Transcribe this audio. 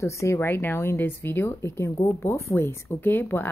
To say right now in this video, it can go both ways, okay? But